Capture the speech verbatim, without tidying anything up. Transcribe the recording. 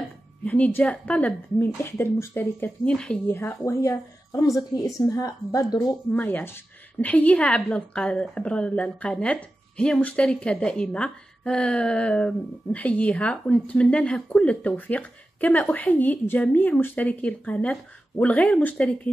يعني جاء طلب من إحدى المشتركات اللي نحييها، وهي رمزت لي اسمها بدرو ماياش، نحييها عبر عبر القناة، هي مشتركة دائمة، أه نحييها ونتمنى لها كل التوفيق، كما أحيي جميع مشتركي القناة والغير مشتركين.